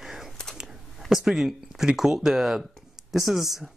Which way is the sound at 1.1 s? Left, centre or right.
Centre.